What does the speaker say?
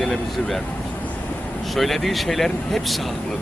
Mücadelemizi verdik. Söylediği şeylerin hepsi haklıdır.